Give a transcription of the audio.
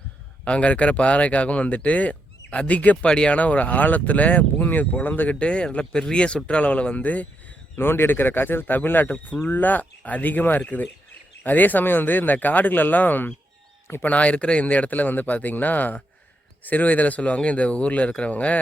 அங்கே இருக்கிற பாறைக்காகவும் வந்துட்டு அதிகப்படியான ஒரு ஆழத்தில் பூமியை பொளந்துக்கிட்டு நல்லா பெரிய சுற்றளவில் வந்து நோண்டி எடுக்கிற காய்ச்சல் தமிழ்நாட்டு ஃபுல்லாக அதிகமாக இருக்குது. அதே சமயம் வந்து இந்த காடுகளெல்லாம் இப்போ நான் இருக்கிற இந்த இடத்துல வந்து பார்த்திங்கன்னா சிறு வயதில் சொல்லுவாங்க இந்த ஊரில் இருக்கிறவங்க.